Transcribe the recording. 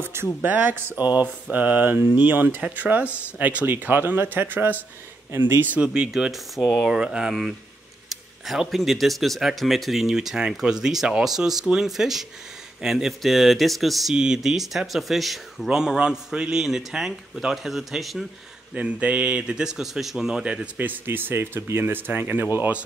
Two bags of neon tetras, actually cardinal tetras, and these will be good for helping the discus acclimate to the new tank, because these are also schooling fish. And if the discus see these types of fish roam around freely in the tank without hesitation, then the discus fish will know that it's basically safe to be in this tank, and they will also